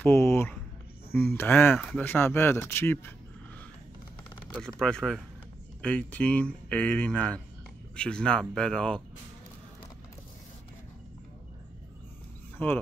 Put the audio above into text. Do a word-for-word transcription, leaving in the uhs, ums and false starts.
Four. Damn, that's not bad. That's cheap. That's the price right. eighteen eighty-nine, which is not bad at all. Hold up.